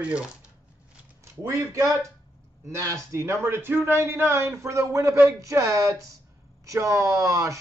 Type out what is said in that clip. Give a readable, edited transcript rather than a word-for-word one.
You. We've got nasty number to 299 for the Winnipeg Jets, Josh.